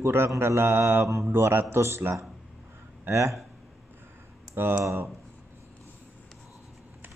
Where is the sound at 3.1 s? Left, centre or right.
Right.